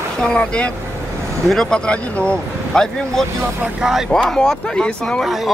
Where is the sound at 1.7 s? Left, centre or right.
Left.